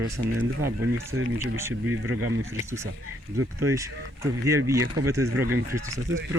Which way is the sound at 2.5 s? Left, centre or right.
Centre.